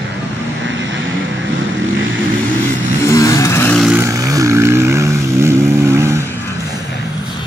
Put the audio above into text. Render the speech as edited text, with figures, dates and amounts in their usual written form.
(no speech)